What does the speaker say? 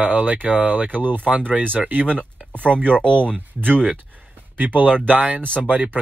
like a little fundraiser, even from your own, do it. People are dying. Somebody